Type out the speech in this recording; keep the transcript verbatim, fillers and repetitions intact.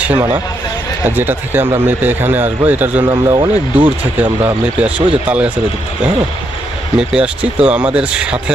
সীমানা, যেটা থেকে আমরা মেপে এখানে আসবো। এটার জন্য আমরা অনেক দূর থেকে আমরা মেপে আসছি, ওই যে তাল গাছের দিক থেকে, হ্যাঁ, মেপে আসছি। তো আমাদের সাথে।